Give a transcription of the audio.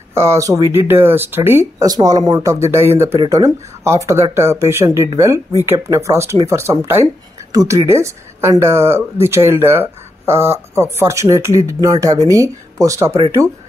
So we did study a small amount of the dye in the peritoneum. After that, patient did well. We kept nephrostomy for some time, 2-3 days, and the child fortunately did not have any post-operative